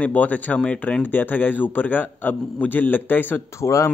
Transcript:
बहुत अच्छा हमें ट्रेंड दिया था गाइज ऊपर का। अब मुझे लगता है इसमें थोड़ा।